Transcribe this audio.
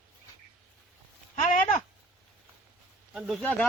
હા, હેડો. અને ડોશીના.